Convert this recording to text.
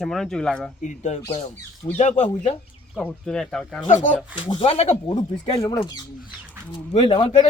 મને ચેવું લાગે? એ તો કોઈ પૂજા, કોઈ હુજા. કોઈ હુજતું નહીં તડકાનું. તો હુજવા ના કે ભોડું ભીસકાઈને હમણાં લોહી લવણ કરે.